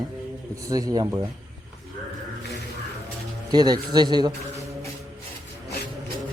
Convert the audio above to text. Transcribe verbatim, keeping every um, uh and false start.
Exercise ചെയ്യാൻ പോയാ. ചെയ്തോ, എക്സസൈസ് ചെയ്തോ.